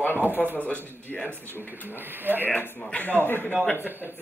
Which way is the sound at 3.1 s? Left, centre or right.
Left.